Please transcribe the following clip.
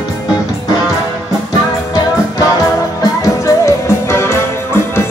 I just gonna back.